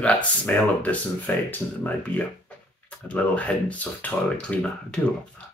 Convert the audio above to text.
That smell of disinfectant in my beer and little hints of toilet cleaner. I do love that.